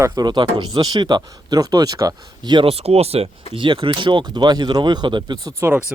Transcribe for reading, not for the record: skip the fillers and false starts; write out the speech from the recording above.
Трактору також зашита, трьохточка, є розкоси, є крючок, два гідровиходи, 540.